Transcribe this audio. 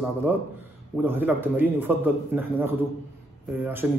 العضلات، ولو هتلعب تمارين يفضل ان إحنا ناخده عشان.